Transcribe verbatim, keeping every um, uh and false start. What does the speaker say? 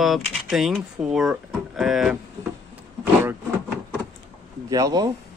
Thing for uh, for galvo.